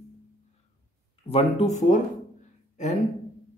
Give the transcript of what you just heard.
1 to 4 and